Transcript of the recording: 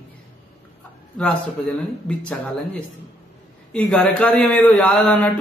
రాష్ట్ర ప్రజలని బిచ్చగాళ్ళని చేస్తుంది. ఈ ఘనకార్యం ఏదో యాలదన్నట్టు.